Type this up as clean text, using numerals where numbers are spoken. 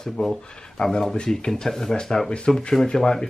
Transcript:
And then obviously you can take the vest out with subtrim if you like.